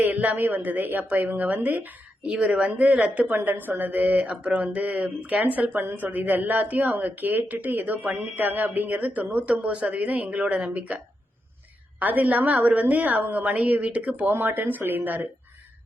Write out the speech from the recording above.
எல்லாமே வந்தது. அப்ப இவங்க வந்து இவர் வந்து ரத்து பண்றேன்னு சொன்னது, அப்புறம் வந்து கேன்சல் பண்ணுன்னு சொல்றது, இது எல்லாத்தையும் அவங்க கேட்டுட்டு ஏதோ பண்ணிட்டாங்க அப்படிங்கிறது 99% எங்களோட நம்பிக்கை. அது இல்லாம அவர் வந்து அவங்க மனைவி வீட்டுக்கு போகமாட்டேன்னு சொல்லியிருந்தாரு.